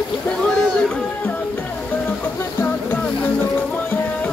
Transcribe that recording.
Tengo reservado el hotel, pero con estas ganas no vamos a llegar.